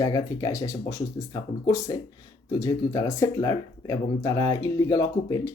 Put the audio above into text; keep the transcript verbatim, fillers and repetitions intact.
জায়গা থেকে এসে এসে বসতি স্থাপন করছে, তো যেহেতু তারা সেটলার এবং তারা ইলিগাল অকুপেন্ট।